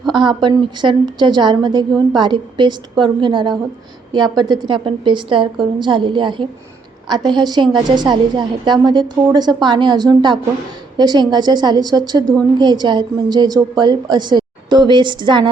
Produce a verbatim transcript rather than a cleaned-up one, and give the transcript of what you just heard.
हा आपण मिक्सरच्या जारमध्ये घेऊन बारीक पेस्ट करून घेणार आहोत. या पद्धतीने आपण पेस्ट तयार करून झालेली आहे. आता ह्या शेंगाच्या साली ज्या आहेत त्यामध्ये थोडंसं पाणी अजून टाकून या शेंगाच्या साली स्वच्छ धुवून घ्यायच्या आहेत, म्हणजे जो पल्प असेल तो वेस्ट जाणार.